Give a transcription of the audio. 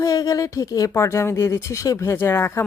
হয়ে গেলে ঠিক এই পর্যায়ে আমি দিয়ে দিচ্ছি সেই ভেজে রাখা।